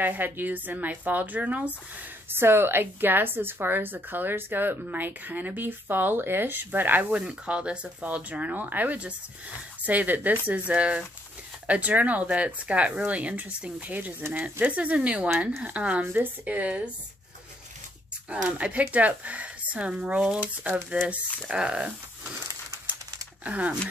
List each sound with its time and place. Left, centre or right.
0.0 s speech: right
2.2 s a woman's voice: right
7.2 s speech: centre
16.0 s speech: right
18.3 s speech: right
23.4 s speech: right